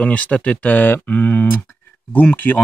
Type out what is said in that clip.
To niestety te gumki,